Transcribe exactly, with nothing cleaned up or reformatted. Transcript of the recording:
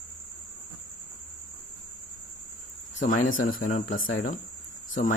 So minus one square plus ஆகிடும். So.